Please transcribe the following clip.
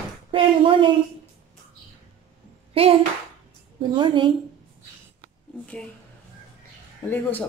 Friend, good morning. Friend, good morning. Okay. Maligo sa.